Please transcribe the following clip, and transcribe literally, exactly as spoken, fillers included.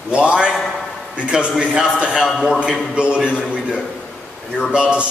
Why? Because we have to have more capability than we did. And you're about to